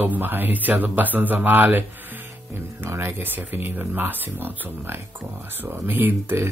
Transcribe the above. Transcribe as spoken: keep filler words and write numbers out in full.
Insomma, è iniziato abbastanza male, non è che sia finito il massimo, insomma, ecco, assolutamente.